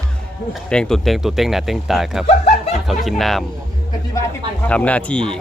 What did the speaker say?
แต่งตุนแต่งตัวแต่งหน้าแต่งตาครับกินข้าวกินน้ำ ทำหน้าที่